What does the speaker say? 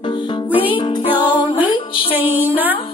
We clone, we chain.